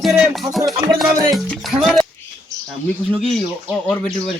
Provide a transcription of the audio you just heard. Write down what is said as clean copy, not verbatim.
রে, খাওয়া কাম করে যাবে রে, খাবা রে। মুই কুছনু কি, ওর বেটির বাড়ি।